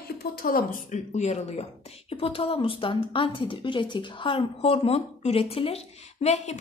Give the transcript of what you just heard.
Hipotalamus uyarılıyor. Hipotalamustan antidiüretik hormon üretilir ve